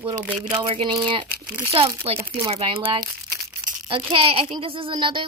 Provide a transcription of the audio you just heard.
Little baby doll we're getting yet. We still have like a few more blind bags. Okay, I think this is another